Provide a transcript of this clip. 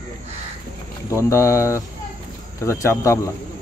दोनदा त्याचा चाप दाबला.